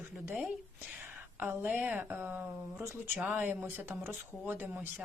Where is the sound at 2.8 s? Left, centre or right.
Right.